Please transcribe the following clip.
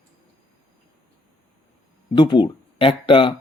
দুপুর 1টা।